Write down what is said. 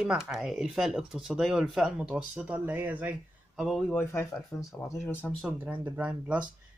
مع الفئة الاقتصادية والفئة المتوسطة اللي هي زي هواوي Y5 2017، سامسونج Grand Prime Plus.